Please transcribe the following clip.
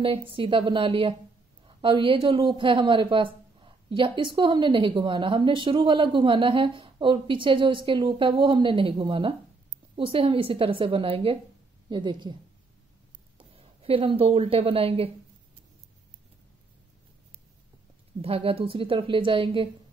हमने सीधा बना लिया। और ये जो लूप है हमारे पास, या इसको हमने नहीं घुमाना, हमने शुरू वाला घुमाना है और पीछे जो इसके लूप है वो हमने नहीं घुमाना, उसे हम इसी तरह से बनाएंगे। ये देखिए, फिर हम दो उल्टे बनाएंगे, धागा दूसरी तरफ ले जाएंगे।